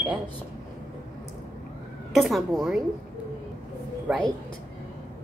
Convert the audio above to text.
Guess. That's not boring, right?